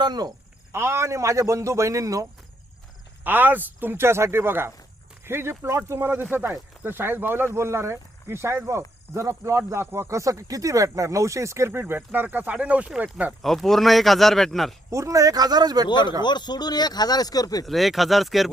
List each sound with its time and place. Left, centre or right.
0.0 s speech: right
0.7 s speech: right
3.2 s speech: right
13.4 s speech: centre
14.8 s speech: right
15.9 s speech: left
17.7 s speech: centre